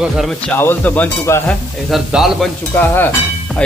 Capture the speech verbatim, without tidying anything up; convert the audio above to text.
घर में चावल तो बन चुका है, इधर दाल बन चुका है।